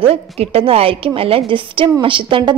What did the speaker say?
കിട്ടുന്നതായിരിക്കും. അല്ല, ജസ്റ്റ് മഷിത്തണ്ട്.